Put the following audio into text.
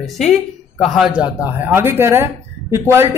कहा जाता है। आगे कह रहा है इक्वालिटी।